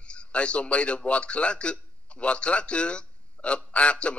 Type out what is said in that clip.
ហើយសូម្បីតែវត្តខ្លះគឺផ្អាក។